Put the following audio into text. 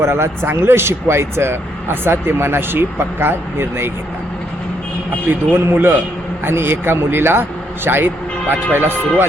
पोराला चांगलं शिकवायचं असा ते मनाशी पक्का निर्णय घेतात. आपली दोन मुलं आणि एका मुलीला शाळेत पाठवायला सुरुवात.